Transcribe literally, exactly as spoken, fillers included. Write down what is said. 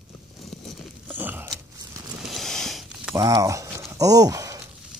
Wow. Oh.